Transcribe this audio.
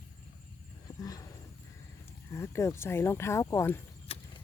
หาเกิบใส่รองเท้าก่อน